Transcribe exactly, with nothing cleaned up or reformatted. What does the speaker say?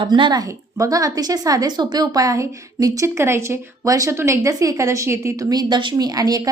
लाभणार आहे. बघा, अतिशय साधे सोपे उपाय आहे, निश्चित करायचे. वर्षातून एकदाच ही एकादशी येते. तुम्ही दशमी आणि एका.